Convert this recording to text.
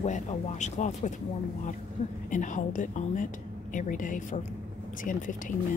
Wet a washcloth with warm water and hold it on it every day for 10-15 minutes.